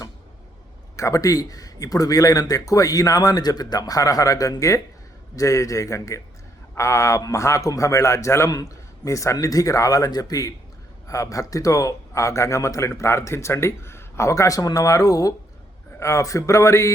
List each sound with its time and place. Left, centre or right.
0.9 s speech: left